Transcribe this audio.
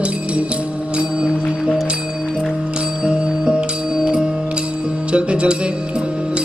चलते चलते।